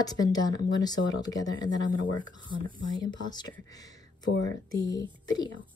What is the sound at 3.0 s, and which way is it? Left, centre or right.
Speech, centre.